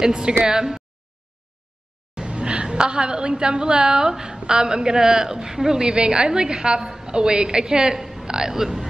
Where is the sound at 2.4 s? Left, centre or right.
Right.